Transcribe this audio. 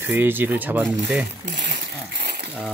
돼지를 잡았는데.